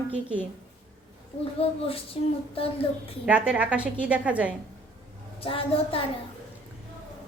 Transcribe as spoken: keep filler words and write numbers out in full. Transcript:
কি কি? পূর্ব, পশ্চিম, উত্তর, দক্ষিণ। রাতের আকাশে কি দেখা যায়? চাঁদ ও তারা।